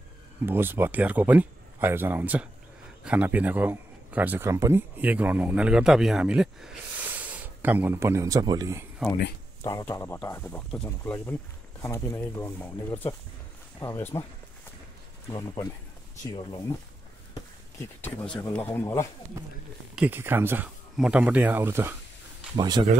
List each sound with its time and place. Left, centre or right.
0.5 s a man's voice: centre
9.6 s speech: centre
15.2 s speech: centre
18.0 s speech: centre
20.0 s speech: centre